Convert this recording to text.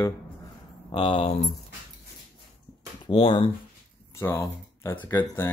It's warm, so that's a good thing.